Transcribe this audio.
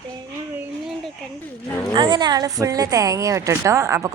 അങ്ങനെ ആൾ ഫുള്ള് തേങ്ങ ഇട്ടിട്ടോ. അപ്പോൾ.